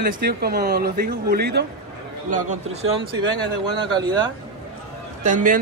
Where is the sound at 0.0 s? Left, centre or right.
Right.